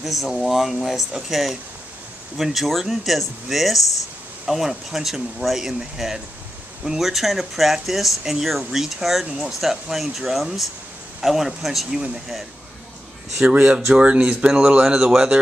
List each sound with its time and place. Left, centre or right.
0.0 s speech: centre
13.5 s speech: right